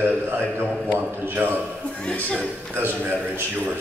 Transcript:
I don't want the job. And they said, doesn't matter, it's yours.